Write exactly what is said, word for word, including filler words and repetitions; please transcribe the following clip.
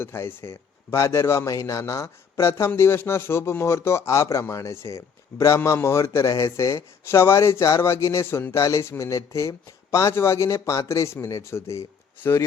થાય છે. ભાદરવા મહિનાના પ્રથમ દિવસના શુભ મુહૂર્તો આ પ્રમાણે છે. બ્રહ્મ મુહૂર્ત રહેશે સવારે ચાર વાગીને સુડતાલીસ મિનિટથી પાંચ વાગીને પાંત્રીસ મિનિટ સુધી. સૂર્ય.